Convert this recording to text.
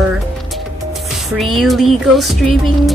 Free legal streaming.